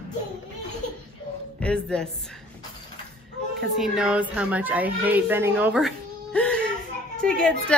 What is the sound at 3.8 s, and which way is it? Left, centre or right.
A woman's voice, centre.